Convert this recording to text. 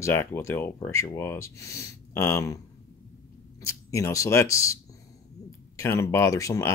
Exactly what the oil pressure was. You know, so that's kind of bothersome.